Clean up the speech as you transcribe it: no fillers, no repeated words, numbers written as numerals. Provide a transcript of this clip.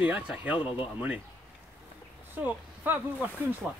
That's a hell of a lot of money. So, fat aboot wir cooncillor?